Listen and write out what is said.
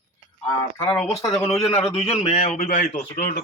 আর তারার অবস্থা দেখুন, ওই জন্য আরো দুইজন মেয়ে অবিবাহিত, ছোট ছোট।